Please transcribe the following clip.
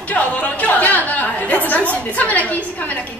今日は踊ろう。今日は列男子です。カメラ禁止、カメラ禁止。